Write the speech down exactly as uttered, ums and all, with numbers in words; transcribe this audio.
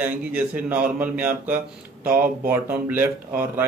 आएंगी। जैसे नॉर्मल में आपका top, bottom, left और राइट।